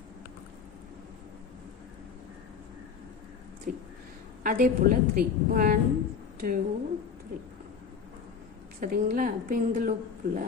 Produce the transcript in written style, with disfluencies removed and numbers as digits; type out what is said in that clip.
3. அதே போல் 3 1 2 3. சரிங்களா? இப்போ இந்த லூப்புக்குள்ளே.